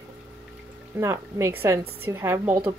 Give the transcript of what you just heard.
not make sense to have multiple